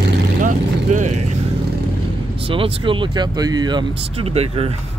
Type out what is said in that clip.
Not today. So let's go look at the Studebaker.